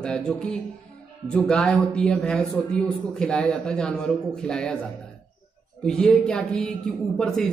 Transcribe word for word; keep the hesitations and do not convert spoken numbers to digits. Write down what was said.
है, जो कि जो गाय होती है, भैंस होती है, उसको खिलाया जाता है, जानवरों को खिलाया जाता है। तो ये क्या की कि ऊपर से।